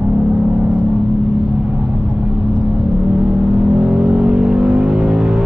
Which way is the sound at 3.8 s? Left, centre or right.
Centre.